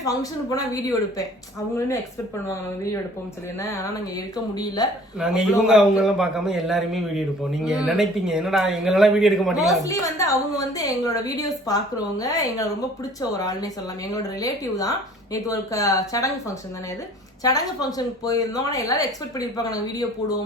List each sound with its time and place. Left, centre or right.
0.0 s a woman's voice: centre
4.5 s a woman's voice: centre
5.2 s a man's voice: centre
17.4 s a woman's voice: centre